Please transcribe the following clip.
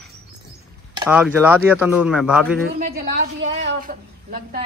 आग जला दिया तंदूर में भाभी ने। तंदूर में जला दिया है और लगता।